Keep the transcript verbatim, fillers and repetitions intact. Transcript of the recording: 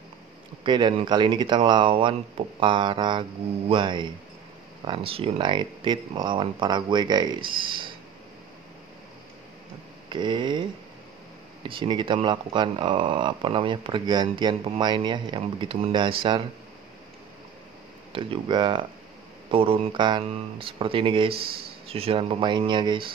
Oke, dan kali ini kita ngelawan Paraguay. Rans United melawan Paraguay guys. Oke. Di sini kita melakukan uh, apa namanya pergantian pemain ya yang begitu mendasar. Kita juga turunkan seperti ini guys, susunan pemainnya guys.